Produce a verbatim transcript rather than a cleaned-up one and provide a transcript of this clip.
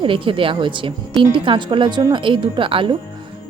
রেখে দেওয়া হয়েছে। তিনটি কাঁচকলার জন্য এই দুটো আলু।